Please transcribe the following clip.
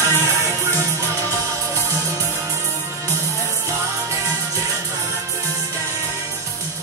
As long as you understand.